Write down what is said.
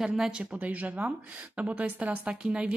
Internecie, podejrzewam, no bo to jest teraz taki największy.